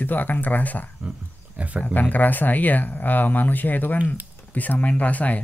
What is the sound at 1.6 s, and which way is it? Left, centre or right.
Speech, right.